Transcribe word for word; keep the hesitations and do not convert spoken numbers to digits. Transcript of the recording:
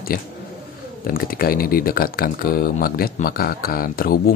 Ya. Dan ketika ini didekatkan ke magnet, maka akan terhubung.